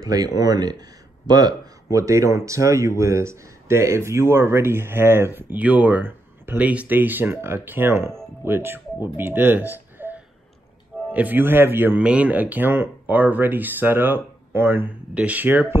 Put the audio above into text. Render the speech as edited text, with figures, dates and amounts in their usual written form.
On it. But what they don't tell you is that if you already have your PlayStation account, which would be this, if you have your main account already set up on the SharePlay.